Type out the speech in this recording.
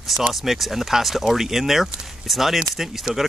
The sauce mix and the pasta already in there. It's not instant, you still got to